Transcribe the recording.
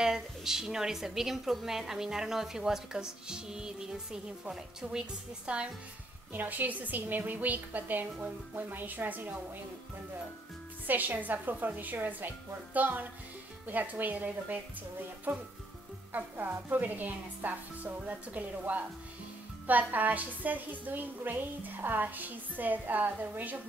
She noticed a big improvement. I mean, I don't know if it was because she didn't see him for like 2 weeks this time. You know, she used to see him every week, but then when my insurance, you know, when the sessions approved for the insurance like were done, we had to wait a little bit till they approve it again and stuff. So that took a little while. But she said he's doing great. She said the range of